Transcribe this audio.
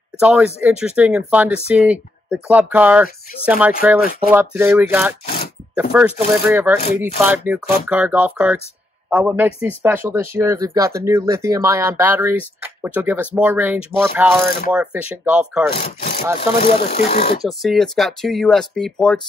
It's always interesting and fun to see the Club Car semi-trailers pull up. Today we got the first delivery of our 85 new Club Car golf carts. What makes these special this year is we've got the new lithium-ion batteries, which will give us more range, more power, and a more efficient golf cart. Some of the other features that you'll see, it's got two USB ports.